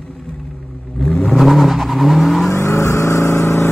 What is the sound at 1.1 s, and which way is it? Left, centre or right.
Vehicle, centre.